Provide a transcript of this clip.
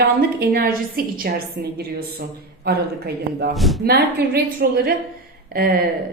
Karanlık enerjisi içerisine giriyorsun Aralık ayında. Merkür retroları.